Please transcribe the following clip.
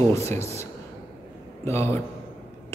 Sources. The